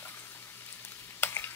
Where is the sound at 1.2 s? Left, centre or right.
Left.